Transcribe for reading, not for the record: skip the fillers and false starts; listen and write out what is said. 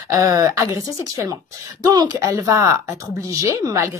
agressée sexuellement. Donc, elle va être obligée, malgré